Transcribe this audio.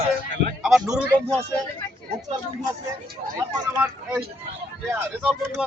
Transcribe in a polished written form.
আমার নুরুল বন্ধু আছে, মুক্তার বন্ধু আছে, তারপর আমার এই রেজাউল বন্ধু।